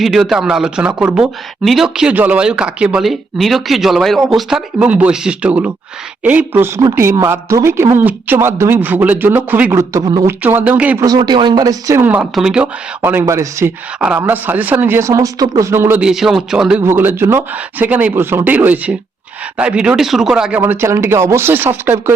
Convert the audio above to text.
ভিডিওতে আমরা আলোচনা করব নিরক্ষীয় জলবায়ু কাকে বলে, নিরক্ষীয় জলবায়ুর অবস্থান এবং বৈশিষ্ট্যগুলো। এই প্রশ্নটি মাধ্যমিক এবং উচ্চ মাধ্যমিক ভূগোলের জন্য খুবই গুরুত্বপূর্ণ। উচ্চ মাধ্যমিকে এই প্রশ্নটি অনেকবার এসেছে এবং মাধ্যমিকেও অনেকবার এসেছে। আর আমরা সাজেশনে যে সমস্ত প্রশ্নগুলো দিয়েছিলাম উচ্চ মাধ্যমিক ভূগোলের জন্য, সেখানে এই প্রশ্নটি রয়েছে। তাই ভিডিওটি শুরু করার আগে আমাদের চ্যানেলটিকে অবশ্যই সাবস্ক্রাইব করে।